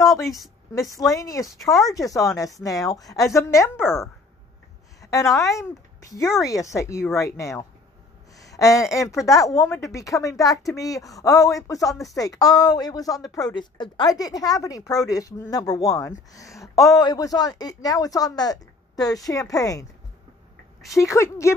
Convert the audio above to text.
All these miscellaneous charges on us now as a member. And I'm furious at you right now. And for that woman to be coming back to me, oh, it was on the steak. Oh, it was on the produce. I didn't have any produce, number one. Oh, it was on, now it's on the champagne. She couldn't give